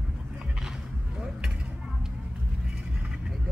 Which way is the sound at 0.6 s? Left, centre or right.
Centre.